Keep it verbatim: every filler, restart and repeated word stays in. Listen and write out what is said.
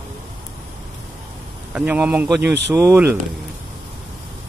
Kan yang ngomong kok nyusul.